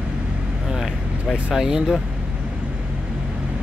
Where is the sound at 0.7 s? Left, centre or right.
Centre.